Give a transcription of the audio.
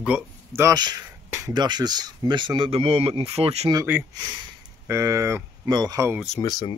Got Dash. Dash is missing at the moment, unfortunately. Well, how it's missing.